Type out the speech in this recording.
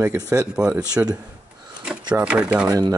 Make it fit, but it should drop right down in.